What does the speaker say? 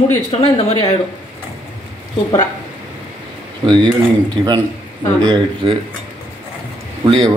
மூடி வச்சிட்டோம்னா இந்த மாதிரி ஆகிடும் சூப்பராக. So evening tiffin ready ஆகிடுச்சு. புளியை.